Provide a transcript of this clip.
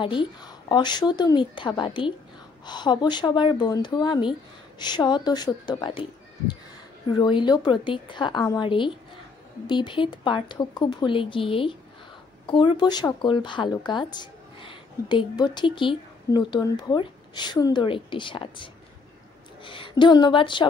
অসৎ ও মিথ্যাবাদী, হব সবার বন্ধু আমি সৎ ও সত্যবাদী। রইল প্রতীক্ষা আমার এই, বিভেদ পার্থক্য ভুলে গিয়েই করব সকল ভালো কাজ, দেখব ঠিকই নতুন ভোর সুন্দর একটি সাজ। ধন্যবাদ সব।